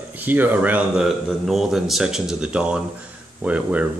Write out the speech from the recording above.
Here around the northern sections of the Don, where